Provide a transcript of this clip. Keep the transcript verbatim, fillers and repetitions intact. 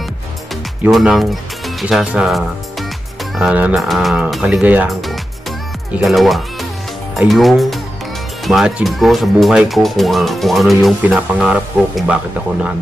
Yun ang isa sa uh, na, na, uh, kaligayahan ko. Ikalawa ay yung ma-achieve ko sa buhay ko kung, uh, kung ano yung pinapangarap ko, kung bakit ako na.